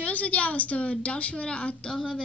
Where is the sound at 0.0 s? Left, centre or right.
Left.